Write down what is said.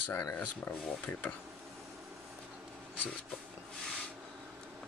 Sign as my wallpaper. This is.